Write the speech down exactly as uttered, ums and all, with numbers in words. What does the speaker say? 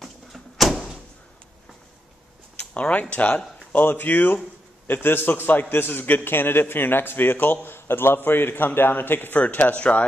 All right, Todd. Well, if you, if this looks like this is a good candidate for your next vehicle, I'd love for you to come down and take it for a test drive.